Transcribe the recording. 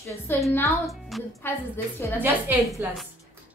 So now the price is this way. That's just add plus.